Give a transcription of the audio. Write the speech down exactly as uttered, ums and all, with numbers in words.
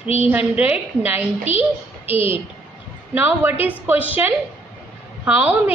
three hundred ninety-eight. Now what is question? How many